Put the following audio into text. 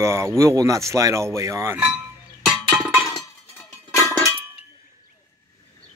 Wheel will not slide all the way on.